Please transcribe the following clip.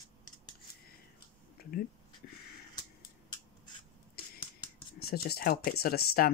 So just help it sort of stand